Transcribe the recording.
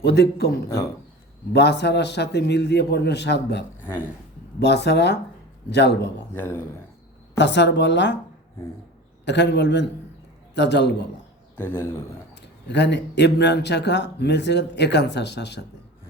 অধিক কম। বাসারার সাথে মিল দিয়ে পড়বেন 7 বার। হ্যাঁ। বাসারা জাল বাবা, জাল বাবা। তাসার বালা, হ্যাঁ। এখানে বলবেন তাজাল বাবা। তাজাল বাবা। এখানে ইমরান শাখা মিলছে একানসার সাথে।